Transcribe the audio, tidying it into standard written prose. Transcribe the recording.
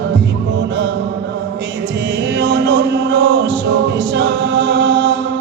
উদ্দীপনা, এই যে অনন্য সুবিশাল।